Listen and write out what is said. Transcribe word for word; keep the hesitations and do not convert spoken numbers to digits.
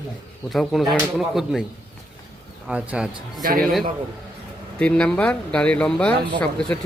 কোথাও কোনো ধরনের কোনো খুঁত নেই। আচ্ছা আচ্ছা, সিরিয়ালের তিন নাম্বার, দাড়ি লম্বা, সব কিছু।